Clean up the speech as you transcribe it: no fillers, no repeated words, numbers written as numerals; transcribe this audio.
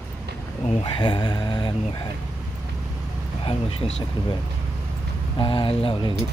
ومحال محال محال واش ينساك البال. لا وليدي.